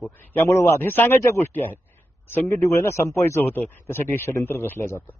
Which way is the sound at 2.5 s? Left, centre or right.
Left.